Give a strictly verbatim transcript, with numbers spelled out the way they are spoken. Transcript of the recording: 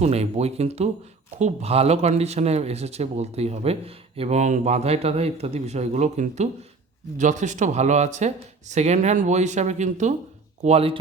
নেই, বই কিন্তু খুব ভালো কন্ডিশনে এসেছে বলতেই হবে এবং বাঁধাই টাধাই ইত্যাদি বিষয়গুলো কিন্তু যথেষ্ট ভালো আছে। সেকেন্ড হ্যান্ড বই হিসাবে কিন্তু কোয়ালিটি।